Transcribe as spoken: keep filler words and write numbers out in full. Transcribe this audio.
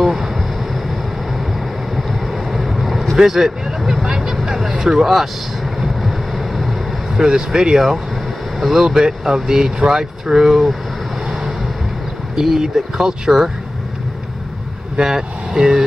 Visit through us, through this video, a little bit of the drive-through Eid culture that is.